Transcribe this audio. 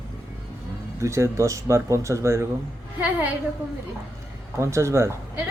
2, 4, 10 বার, 50 বার এরকম? হ্যাঁ হ্যাঁ, এরকমই। 50 বার?